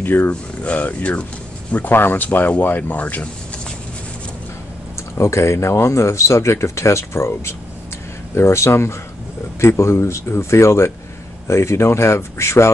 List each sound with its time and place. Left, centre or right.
0.0 s speech: left
0.3 s speech: left
5.1 s speech: left